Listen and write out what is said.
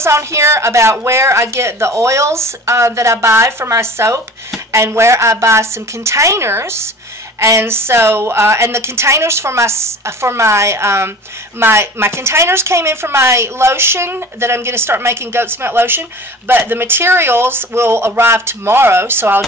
On here about where I get the oils that I buy for my soap and where I buy some containers. And so, and the containers for my containers came in for my lotion that I'm going to start making, goat's milk lotion, but the materials will arrive tomorrow, so I'll